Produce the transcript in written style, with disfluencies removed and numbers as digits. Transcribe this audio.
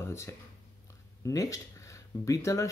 হয়েছে। নেক্সট, বিদ্যালয়।